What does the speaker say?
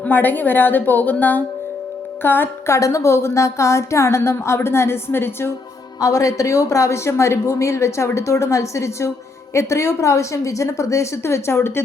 മടങ്ങി വരാതെ പോകുന്ന കടന്നു പോകുന്ന കാറ്റാണെന്നും അവിടുന്ന് അനുസ്മരിച്ചു. അവർ എത്രയോ പ്രാവശ്യം മരുഭൂമിയിൽ വെച്ച് അവിടുത്തോട് മത്സരിച്ചു. എത്രയോ പ്രാവശ്യം വിജന പ്രദേശത്ത് വെച്ച് അവിടുത്തെ